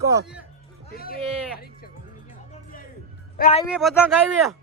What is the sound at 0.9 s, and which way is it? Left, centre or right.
Speech, left.